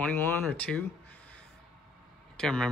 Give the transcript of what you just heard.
21 or 2. Can't remember.